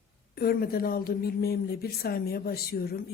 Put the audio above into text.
Örmeden aldığım ilmeğimle bir saymaya başlıyorum.